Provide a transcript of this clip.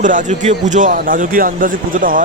রাজকীয় পুজো, রাজকীয় আন্দাজে পুজোটা হয়।